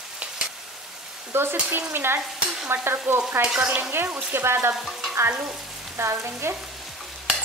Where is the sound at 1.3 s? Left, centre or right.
Right.